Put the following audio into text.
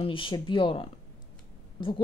Oni się biorą. W ogóle.